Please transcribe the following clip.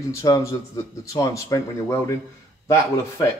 In terms of the time spent when you're welding, that will affect.